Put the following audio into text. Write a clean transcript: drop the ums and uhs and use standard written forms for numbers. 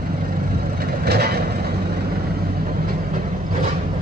(no speech)